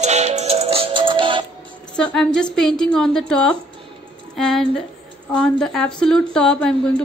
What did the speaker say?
So I'm just painting on the top, and on the absolute top I'm going to